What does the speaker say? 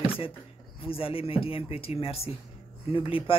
Recette, vous allez me dire un petit merci. N'oublie pas.